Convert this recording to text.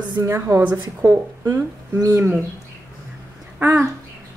Rosa, ficou um mimo. Ah,